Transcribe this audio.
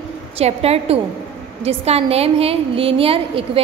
Chapter 2, जिसका name है linear.